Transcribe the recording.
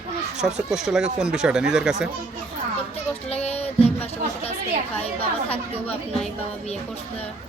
সবচেয়ে কষ্ট লাগে কোন বিষয়টা নিজের কাছে? সবচেয়ে কষ্ট লাগে যে বাসা বাসা কাজ করে খাই, বাবা থাকতেও বাপ নাই, বাবা বিয়ে করছে।